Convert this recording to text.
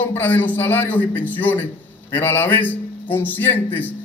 Compra de los salarios y pensiones, pero a la vez conscientes.